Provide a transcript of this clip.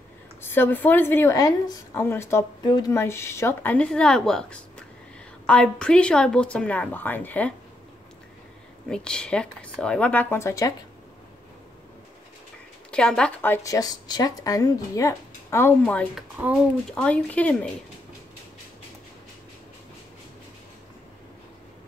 So before this video ends, I'm going to start building my shop, and this is how it works. I'm pretty sure I bought some land behind here. Let me check. So I right back once I check. Okay, I'm back. I just checked, and yep. Oh my, oh, are you kidding me?